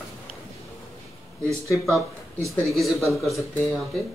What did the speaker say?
ये स्ट्रिप आप इस तरीके से बंद कर सकते हैं यहाँ पे।